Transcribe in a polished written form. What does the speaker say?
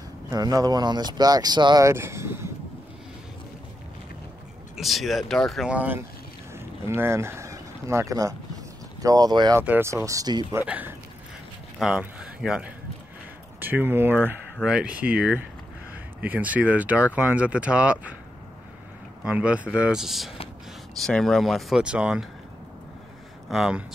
And another one on this back side. See that darker line? And then I'm not gonna go all the way out there, it's a little steep, but you got two more right here. You can see those dark lines at the top on both of those. It's the same row my foot's on.